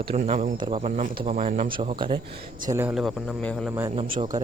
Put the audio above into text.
নাম এবং তার বাবার নাম অথবা মায়ের নাম সহকারে, ছেলে হলে বাবার নাম, মেয়ে হলে মায়ের নাম সহকারে।